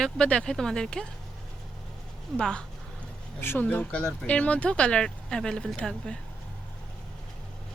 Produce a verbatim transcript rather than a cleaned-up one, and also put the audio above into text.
একবার দেখাই তোমাদেরকে। বাহ, সুন্দর। কালার। এর মধ্যেও কালার অ্যাভেলেবেল থাকবে।